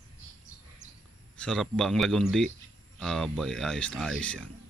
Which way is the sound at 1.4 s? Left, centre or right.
Centre.